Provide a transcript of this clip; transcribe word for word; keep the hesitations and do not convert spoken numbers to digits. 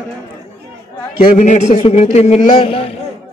Cabinet से स्वीकृति मिललै।